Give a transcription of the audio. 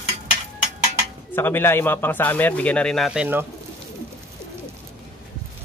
Sa kabila, yung mga pang summer, bigyan na rin natin, no?